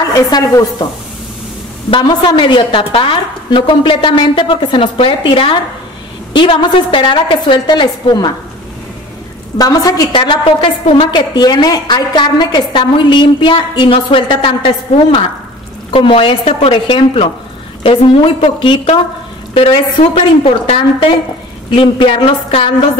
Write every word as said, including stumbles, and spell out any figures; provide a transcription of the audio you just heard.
Es al gusto. Vamos a medio tapar, no completamente porque se nos puede tirar, y vamos a esperar a que suelte la espuma. Vamos a quitar la poca espuma que tiene. Hay carne que está muy limpia y no suelta tanta espuma, como esta por ejemplo. Es muy poquito, pero es súper importante limpiar los caldos.